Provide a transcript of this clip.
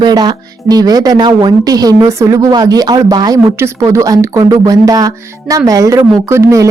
ಬೇಡ, ನಿವೇದನ ಒಂಟಿ ಹೆಣ್ಣು, ಸುಲಭವಾಗಿ ಅವಳ ಬಾಯಿ ಮುಚ್ಚಿಸ್ಬೋದು ಅಂದ್ಕೊಂಡು ಬಂದ. ನಮ್ಮೆಲ್ರ ಮುಖದ ಮೇಲೆ.